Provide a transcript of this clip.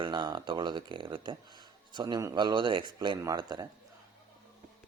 ತಗೊಳ್ಳೋದಕ್ಕೆ ಇರುತ್ತೆ. ಸೊ ನಿಮ್ಗೆ ಅಲ್ಲಿ ಹೋದರೆ ಎಕ್ಸ್ಪ್ಲೈನ್ ಮಾಡ್ತಾರೆ.